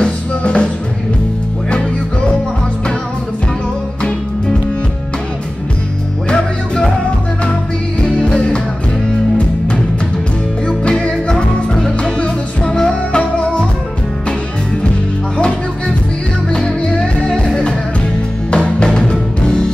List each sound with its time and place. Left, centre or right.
0.0 s music: left
6.2 s music: left
8.0 s music: left
10.7 s music: left
16.4 s music: centre
18.5 s music: left